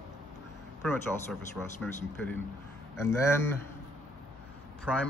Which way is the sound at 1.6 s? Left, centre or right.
Centre.